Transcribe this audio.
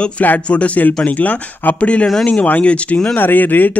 Flat photo sale பண்ணிக்கலாம். அப்படி இல்லைன்னா நீங்கள் வாங்கி வச்சிட்டிங்கன்னா நிறைய ரேட்.